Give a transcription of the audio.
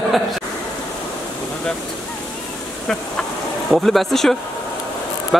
Qofli bəsi şu.